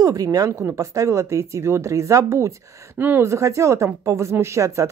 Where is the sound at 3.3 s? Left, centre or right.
Right.